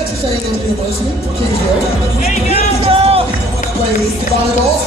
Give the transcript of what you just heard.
Texas A&M University, Kingsville. There you go. Played volleyball.